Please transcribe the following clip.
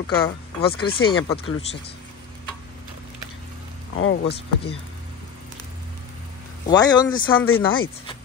Только в воскресенье подключат. О, Господи. Why only Sunday night?